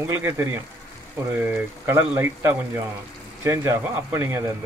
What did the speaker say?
உங்களுக்கே தெரியும், ஒரு கலர் லைட்டாக கொஞ்சம் சேஞ்ச் ஆகும். அப்போ நீங்கள் அதை அந்த